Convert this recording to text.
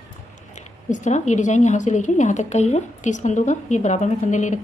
इस तरह ये डिज़ाइन यहाँ से लेके यहाँ तक का ही है, 30 फंदों का। ये बराबर में फंदे ले रखे।